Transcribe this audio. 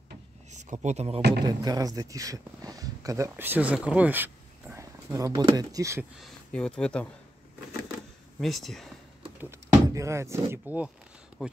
С капотом работает гораздо тише. Когда все закроешь, работает тише. И вот в этом месте тут набирается тепло.